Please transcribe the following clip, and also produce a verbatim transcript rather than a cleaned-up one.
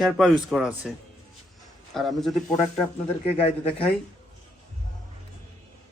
Sherpa use করা আছে। আর আমি যদি প্রোডাক্টটা আপনাদেরকে গাইতে দেখাই।